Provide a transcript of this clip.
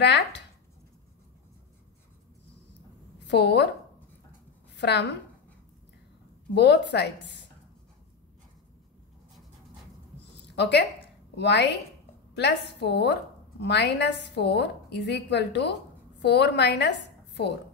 Subtract 4 from both sides. Okay, y plus 4 minus 4 is equal to 4 minus 4.